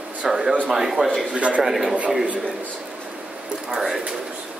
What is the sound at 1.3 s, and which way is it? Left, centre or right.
Speech, right.